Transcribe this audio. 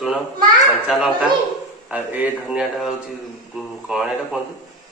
ରସୁଣ, କଞ୍ଚା ଲଙ୍କା, ଆଉ ଏ ଧନିଆଟା ହେଉଛି କ'ଣ ଏଇଟା କୁହନ୍ତୁ?